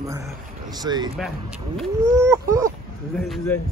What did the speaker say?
Let's see. Is that?